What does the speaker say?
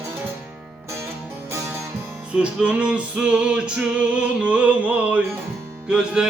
Suçlunun suçunu oy gözler.